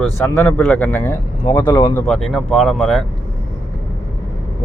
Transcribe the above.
ஒரு சந்தன பிள்ளை கண்ணுங்க. முகத்தில் வந்து பார்த்திங்கன்னா பாலமரம்.